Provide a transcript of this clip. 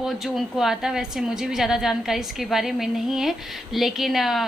जो उनको आता। वैसे मुझे भी ज़्यादा जानकारी इसके बारे में नहीं है, लेकिन।